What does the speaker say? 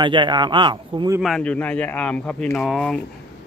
นายายอามอ้าวคุณวิมานอยู่นายายอามครับพี่น้อง